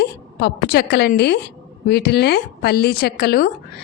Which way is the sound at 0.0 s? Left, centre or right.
Left.